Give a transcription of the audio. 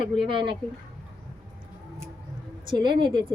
ঘুরে বেড়ায় নাকি। ছেলে এনে দিয়েছে।